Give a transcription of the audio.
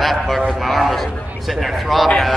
That part because my arm was sitting there throbbing.